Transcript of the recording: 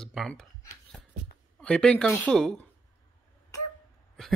Bump. Are you playing Kung Fu?